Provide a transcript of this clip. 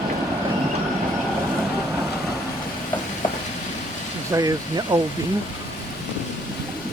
Zajezdnia Ołbin.